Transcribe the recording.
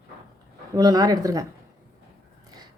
இவ்வளோ நார் எடுத்துருக்கேன்.